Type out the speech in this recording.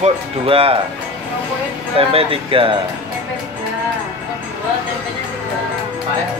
Kerupuk 2, tempe 3. Tempe 3. 2, tempenya 3.